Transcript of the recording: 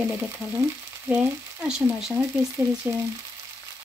İzlemede kalın ve aşama aşama göstereceğim.